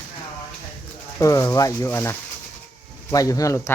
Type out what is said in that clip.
เออ ไว้อยู่อันนะ ไว้อยู่เฮือนรถไถ